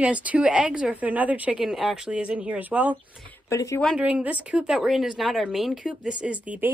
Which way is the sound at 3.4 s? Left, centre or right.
Left.